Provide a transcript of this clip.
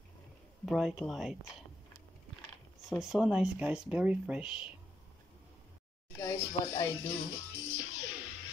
Bright light. So nice, guys, very fresh. Guys, what I do.